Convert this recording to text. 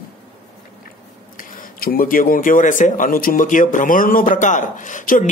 ચુંબકીય ગુણ કેવો રહેશે? અનુચુંબકીય ભ્રમણનો પ્રકાર. જો.